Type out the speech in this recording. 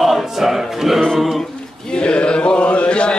Not a clue.